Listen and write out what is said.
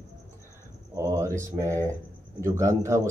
और इसमें जो गन था वो।